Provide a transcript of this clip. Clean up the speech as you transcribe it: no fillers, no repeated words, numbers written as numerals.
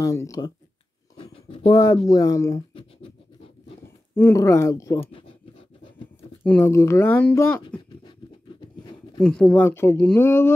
Poi abbiamo un razzo, una ghirlanda, un pupazzo di neve.